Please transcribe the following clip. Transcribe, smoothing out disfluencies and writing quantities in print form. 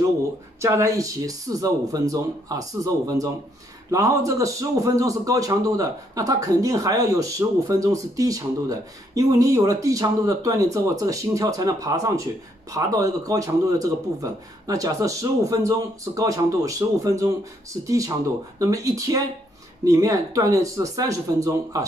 15加在一起45分钟啊，45分钟。然后这个十五分钟是高强度的，那它肯定还要有十五分钟是低强度的，因为你有了低强度的锻炼之后，这个心跳才能爬上去，爬到一个高强度的这个部分。那假设十五分钟是高强度，十五分钟是低强度，那么一天里面锻炼是30分钟啊。